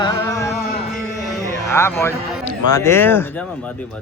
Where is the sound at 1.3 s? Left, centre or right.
Centre.